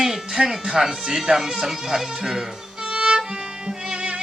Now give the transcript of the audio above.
แท่งถ่านสีดำสัมผัสเธอ